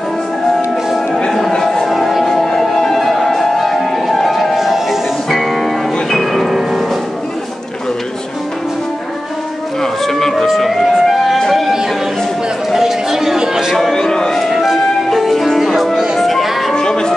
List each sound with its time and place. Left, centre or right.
1.6 s music: centre
10.0 s music: centre
12.7 s a sound: centre
13.9 s a sound: centre
14.5 s music: centre
14.8 s music: centre
16.7 s music: centre